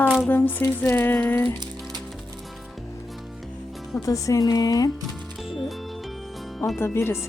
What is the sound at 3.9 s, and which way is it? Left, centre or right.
Speech, left.